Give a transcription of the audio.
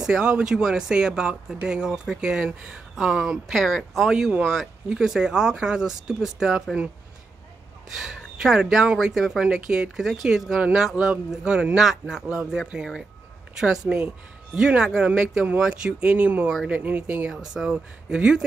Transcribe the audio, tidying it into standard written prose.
Say all what you want to say about the dang old freaking parent, all you want. You can say all kinds of stupid stuff and try to downrate them in front of their kid, because that kid's gonna not love their parent. Trust me, you're not gonna make them want you any more than anything else. So if you